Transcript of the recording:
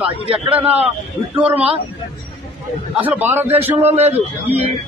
ఇది ఎక్కడైనా విడ్డూరమా? అసలు భారతదేశంలో లేదు. ఈ